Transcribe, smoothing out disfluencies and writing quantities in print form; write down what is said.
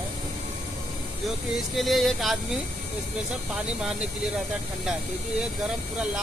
जो कि इसके लिए एक आदमी स्पेशल पानी मारने के लिए रहता है ठंडा, क्योंकि ये गर्म पूरा लाल।